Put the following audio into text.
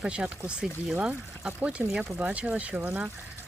Спочатку сиділа, а потім я побачила, що вона